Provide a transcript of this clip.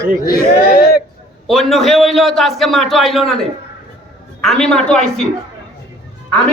অন্য কেউ হইলে হয়তো আজকে মাঠও আইলো না নে, আমি মাঠও আইছি। আমি।